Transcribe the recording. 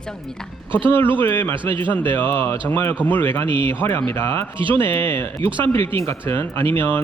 예정입니다. 커튼월 룩을 말씀해 주셨는데요. 정말 건물 외관이 화려합니다. 기존의 63빌딩 같은 아니면